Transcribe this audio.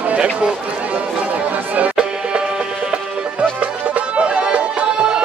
Tempo.